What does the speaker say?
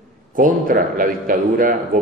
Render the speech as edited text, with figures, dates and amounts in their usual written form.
Contra la dictadura.